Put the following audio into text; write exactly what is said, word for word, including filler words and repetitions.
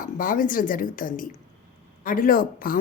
భావించడం జరుగుతోంది. తాడులో పాము.